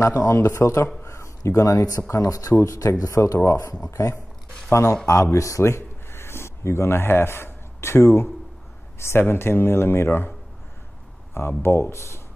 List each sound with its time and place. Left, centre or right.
0.0 s speech: left
4.6 s speech: left
5.0 s speech: left
11.3 s speech: left